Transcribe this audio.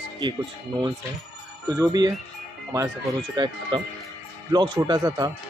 के कुछ नोन्स हैं। तो जो भी है, हमारा सफ़र हो चुका है ख़त्म। ब्लॉग छोटा सा था।